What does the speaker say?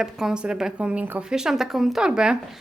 Z Rebeką Minkoff. Jeszcze mam taką torbę.